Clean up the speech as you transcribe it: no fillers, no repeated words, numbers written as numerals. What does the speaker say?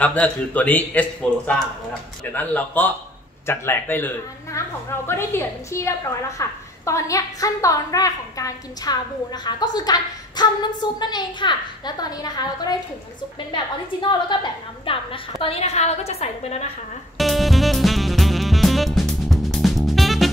ครับนั่นคือตัวนี้เอสโปโลซ่านะครับจากนั้นเราก็จัดแหลกได้เลย น้ำของเราก็ได้เดือดเป็นที่เรียบร้อยแล้วค่ะ ตอนนี้ขั้นตอนแรกของการกินชาบูนะคะ ก็คือการทำน้ำซุปนั่นเองค่ะ และตอนนี้นะคะเราก็ได้ถุงน้ำซุปเป็นแบบ original แล้วก็แบบน้ำดำนะคะ ตอนนี้นะคะเราก็จะใส่ลงไปแล้วนะคะ